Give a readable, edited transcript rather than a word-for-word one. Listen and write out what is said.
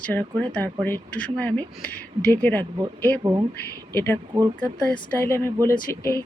করে তারপরে একটু সময় আমি ঢেকে রাখবো। এবং এটা কলকাতা স্টাইলে আমি বলেছি এই।